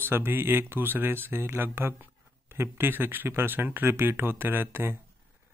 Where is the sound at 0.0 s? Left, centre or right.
Right.